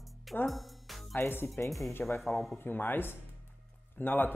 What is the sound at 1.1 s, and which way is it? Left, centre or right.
Speech, left.